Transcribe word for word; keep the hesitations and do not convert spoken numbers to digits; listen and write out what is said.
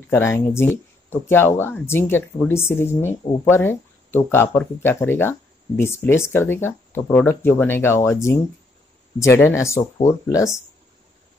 कराएंगे जिंक, तो क्या होगा, zinc activity series में ऊपर है तो कॉपर को क्या करेगा, डिस्प्लेस कर देगा। तो प्रोडक्ट जो बनेगा वो zinc Z N S O four plus।